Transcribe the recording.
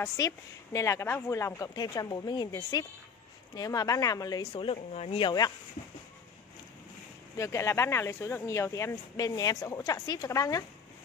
Ship nên là các bác vui lòng cộng thêm cho em 40.000 tiền ship. Nếu mà bác nào mà lấy số lượng nhiều ấy ạ. Điều kiện là bác nào lấy số lượng nhiều thì bên nhà em sẽ hỗ trợ ship cho các bác nhé.